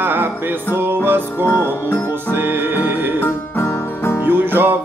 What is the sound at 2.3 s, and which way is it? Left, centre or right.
Music, right.